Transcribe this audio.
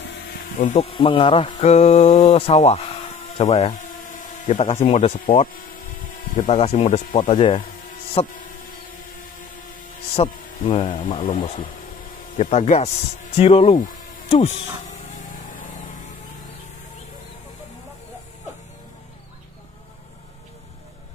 Untuk mengarah ke sawah. Coba ya. Kita kasih mode sport. Kita kasih mode sport aja ya. Set. Set. Nah, maklum bosku. Kita gas, Cirolu, cus.